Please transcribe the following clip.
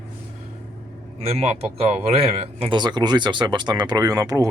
Нема пока время. Надо закружитися, все, бо ж там я провів напругу.